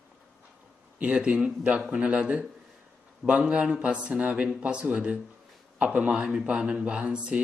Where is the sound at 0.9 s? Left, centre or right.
Right.